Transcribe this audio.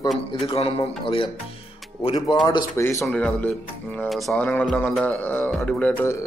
ഇപ്പം ഇത് കാണുമ്പം അറിയാം ഒരുപാട് സ്പേസ് ഉണ്ട് ഇതിനകത്തിൽ. സാധനങ്ങളെല്ലാം നല്ല അടിപൊളിയായിട്ട്.